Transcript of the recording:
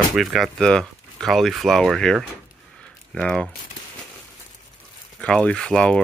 We've got the cauliflower here. Now, cauliflower.